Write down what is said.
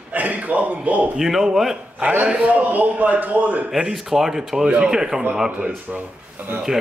Eddie clogged them both. You know what? I clogged both my toilets. Eddie's clogging toilets. Yo, you can't come to my place, bro. You can't.